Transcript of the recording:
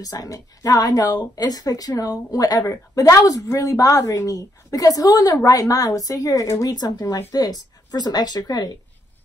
Assignment. Now, I know it's fictional, whatever, but that was really bothering me because who in their right mind would sit here and read something like this for some extra credit?